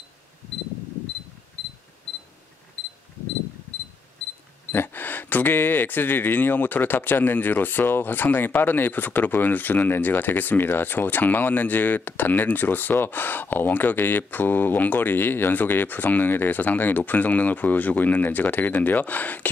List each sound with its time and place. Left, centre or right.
4.7 s speech: left